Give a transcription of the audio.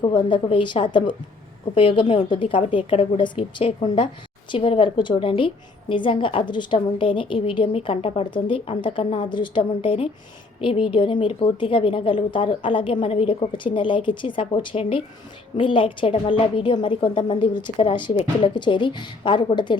100కు 1000% ఉపయోగమే ఉంటుంది. కాబట్టి ఎక్కడ కూడా స్కిప్ చేయకుండా చివరి వరకు చూడండి. నిజంగా అదృష్టం ఉంటేనే ఈ వీడియో మీ కంట పడుతుంది. అంతకన్నా అదృష్టం ఉంటేనే ఈ వీడియోని మీరు పూర్తిగా వినగలుగుతారు. అలాగే మన వీడియోకి ఒక చిన్న లైక్ ఇచ్చి సపోర్ట్ చేయండి. మీరు లైక్ చేయడం వల్ల వీడియో మరి కొంతమంది వృశ్చిక రాశి వ్యక్తులకు చేరి వారు కూడా.